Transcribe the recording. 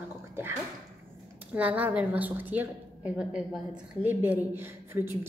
Coque تاعها. La larve, elle va sortir, elle va être libérée في le tube.